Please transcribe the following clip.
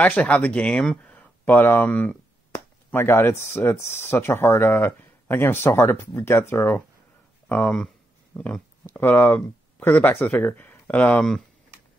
I actually have the game, but my god, it's such a hard that game is so hard to get through. Yeah. But quickly back to the figure. And.